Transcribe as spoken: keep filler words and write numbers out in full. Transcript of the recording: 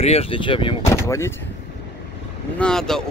Прежде чем ему позвонить, надо.